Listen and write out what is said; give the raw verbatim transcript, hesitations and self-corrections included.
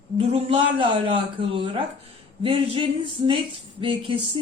durumlarla alakalı olarak vereceğiniz net ve kesin